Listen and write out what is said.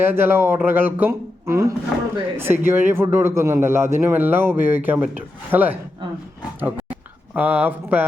ചില ഓർഡറുകൾക്കും സ്വിഗ്ഗി വഴി ഫുഡ് കൊടുക്കുന്നുണ്ടല്ലോ, അതിനുമെല്ലാം ഉപയോഗിക്കാൻ പറ്റും അല്ലേ? ഓക്കെ. ആ.